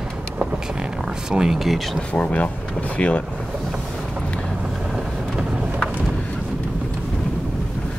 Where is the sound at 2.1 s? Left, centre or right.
Left.